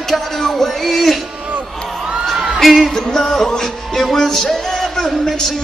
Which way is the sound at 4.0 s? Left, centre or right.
Centre.